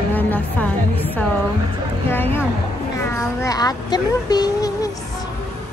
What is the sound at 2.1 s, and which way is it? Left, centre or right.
A woman's voice, centre.